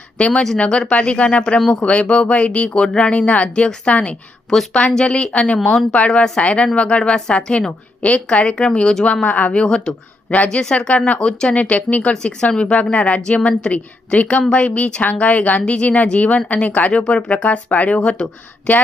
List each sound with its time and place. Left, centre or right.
0.2 s speech: centre
4.4 s a woman's voice: centre; by 12.1 s left
12.1 s speech: centre